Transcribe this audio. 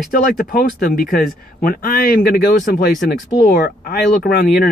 I still like to post them because when I'm going to go someplace and explore, I look around the internet.